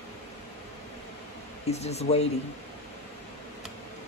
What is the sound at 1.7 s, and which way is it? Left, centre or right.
Speech, centre.